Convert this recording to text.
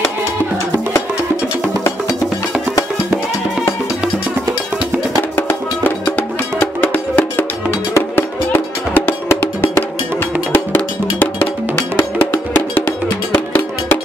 (no speech)